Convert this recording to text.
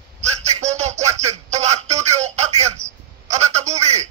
Let's take one more question from our studio audience about the movie.